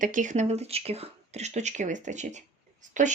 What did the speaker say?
Таких невеличких 3 штучки вистачить.